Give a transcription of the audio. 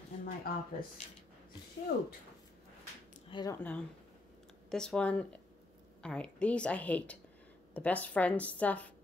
In my office. Shoot. I don't know. This one, all right, these I hate. The best friend stuff.